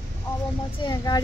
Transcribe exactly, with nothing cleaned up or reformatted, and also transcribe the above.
अब म चाहिँ यहाँ गाडी।